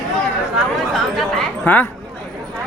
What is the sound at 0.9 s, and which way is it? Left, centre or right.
Chatter, centre.